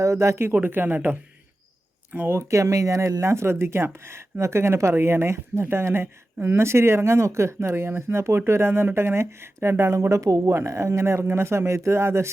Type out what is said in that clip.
ഇതാക്കി കൊടുക്കുകയാണ് കേട്ടോ. ഓക്കെ അമ്മേ, ഞാനെല്ലാം ശ്രദ്ധിക്കാം എന്നൊക്കെ ഇങ്ങനെ പറയുകയാണേ. എന്നിട്ട് അങ്ങനെ എന്നാൽ ശരി ഇറങ്ങാൻ നോക്ക് എന്നറിയാണ്. എന്നാൽ പോയിട്ട് വരാമെന്ന് പറഞ്ഞിട്ട് അങ്ങനെ രണ്ടാളും കൂടെ പോവുകയാണ്. അങ്ങനെ ഇറങ്ങുന്ന സമയത്ത് ആദർശ്.